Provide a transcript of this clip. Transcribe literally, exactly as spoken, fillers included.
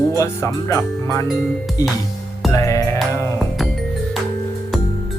วสำหรับมันอีกแล้ว